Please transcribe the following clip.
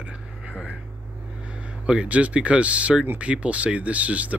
Right. Okay, just because certain people say this is the